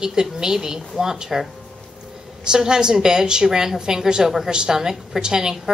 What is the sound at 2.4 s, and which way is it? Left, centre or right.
A woman's voice, right.